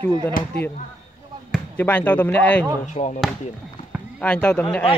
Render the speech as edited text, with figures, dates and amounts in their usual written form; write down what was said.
ជួលទៅនោះទៀត ជបាញ់ទៅតែម្នាក់ឯង ឆ្លងទៅនេះទៀត អញទៅតែម្នាក់ឯង។